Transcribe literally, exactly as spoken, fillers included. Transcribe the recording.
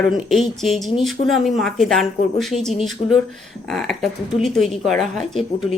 কারণ এই যে জিনিসগুলো আমি মাকে দান করব সেই জিনিসগুলোর একটা পুটুলি তৈরি করা হয়, যে পুটুলি।